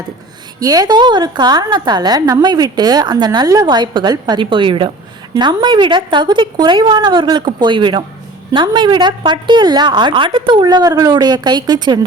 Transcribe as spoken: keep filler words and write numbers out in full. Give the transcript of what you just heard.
ஏதோ ஒரு காரணத்தால நம்மை விட்டு அந்த நல்ல வாய்ப்புகள் பறி போய்விடும். நம்மை விட தகுதி குறைவானவர்களுக்கு போய்விடும். நம்மை விட பட்டியலில் அடுத்து உள்ளவர்களுடைய கைக்கு சென்று.